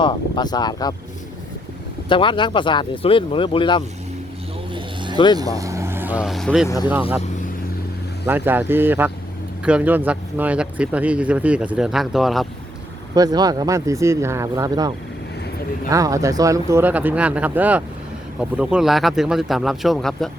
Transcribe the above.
ปราสาทครับ จังหวัดหยังปราสาทนี่สุรินทร์หรือบุรีรัมย์ สุรินทร์บอก เออสุรินทร์ครับพี่น้องครับ หลังจากที่พักเครื่องยนต์สักหน่อยสัก10 นาที20 นาทีก็สิเดินทางต่อนะครับ เพื่อสิฮอดประมาณตี 4ตี 5นะครับพี่น้อง เอาใจซอยลุงตู่ด้วยกับทีมงานนะครับเด้อ ขอบคุณทุกคนหลายครับที่มาติดตามรับชมครับเด้อ